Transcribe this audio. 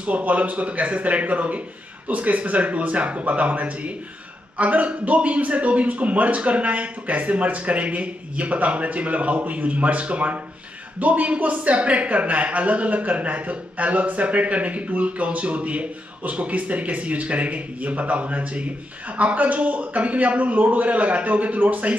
और कॉलम्स को तो कैसे सेलेक्ट करोगे, तो उसके स्पेशल टूल्स है, आपको पता होना चाहिए। अगर दो बीम्स है, दो बीम्स को मर्ज करना है तो कैसे मर्ज करेंगे ये पता होना चाहिए, मतलब how to use merge command. दो बीम को सेपरेट करना है, अलग अलग करना है तो अलग सेपरेट करने की टूल कौन सी होती है, उसको किस तरीके से यूज करेंगे ये पता होना चाहिए। आपका जो कभी कभी आप लोग लोड वगैरह लगाते होगे तो लोड सही